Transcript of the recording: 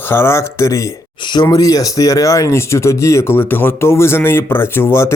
Характері, що мрія стає реальністю тоді, коли ти готовий за неї працювати.